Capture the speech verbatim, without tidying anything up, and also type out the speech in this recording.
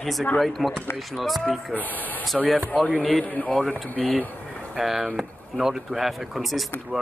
He's a great motivational speaker. So you have all you need in order to be, um, in order to have a consistent work.